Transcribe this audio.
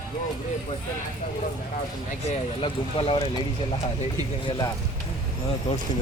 ಯಾಕೆ ಎಲ್ಲ ಗುಂಪಲ್ಲಿ ಅವರೇ, ಲೇಡೀಸ್ ಎಲ್ಲ, ಲೇಡೀಸ್ ಎಲ್ಲ. ಹಾಂ, ತೋರಿಸ್ತೀನಿ.